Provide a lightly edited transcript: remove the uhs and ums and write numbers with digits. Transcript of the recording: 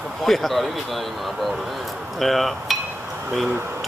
Complain about anything when I brought it in. Yeah. I mean,